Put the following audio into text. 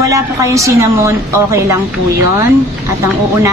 Wala po kayong cinnamon, okay lang po yon. At ang uuna